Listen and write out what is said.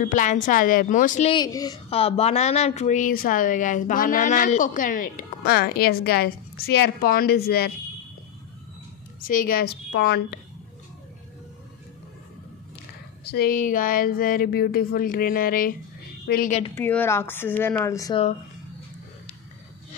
Plants are there. Mostly banana trees are there, guys. Banana, coconut. Yes, guys. See, our pond is there. See, guys, pond. See, guys, very beautiful greenery. We'll get pure oxygen also.